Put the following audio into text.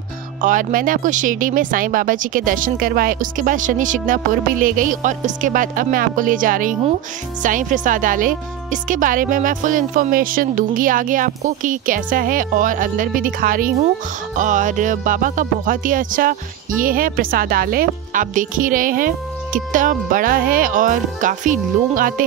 और मैंने आपको शिरडी में साईं बाबा जी के दर्शन करवाए, उसके बाद शनि शिंगणापुर भी ले गई और उसके बाद अब मैं आपको ले जा रही हूँ साईं प्रसादालय। इसके बारे में मैं फुल इन्फॉर्मेशन दूंगी आगे आपको कि कैसा है और अंदर भी दिखा रही हूँ। और बाबा का बहुत ही अच्छा ये है प्रसादालय, आप देख ही रहे हैं कितना बड़ा है और काफ़ी लोग आते।